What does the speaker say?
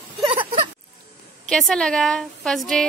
कैसा लगा first day?